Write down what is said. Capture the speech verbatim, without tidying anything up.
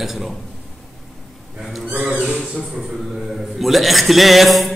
الآخر اهو. يعني مجرد وجود صفر في ال- في لا، اختلاف.